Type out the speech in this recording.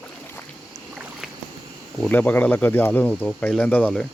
कुर्ल्या पकडायला कधी आलो नव्हतो, पहिल्यांदाच आलो आहे.